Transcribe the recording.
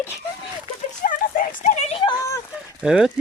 Köpek şu anda sevinçten ölüyor. Evet.